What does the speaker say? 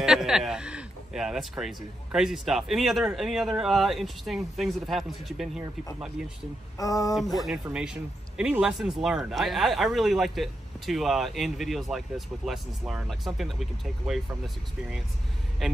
Yeah, that's crazy. Crazy stuff. Any other interesting things that have happened since you've been here? People might be interested in important information. Any lessons learned? I really like to end videos like this with lessons learned, like something that we can take away from this experience and